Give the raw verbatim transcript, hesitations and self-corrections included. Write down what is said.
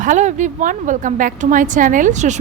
Hello everyone, welcome back to my channel.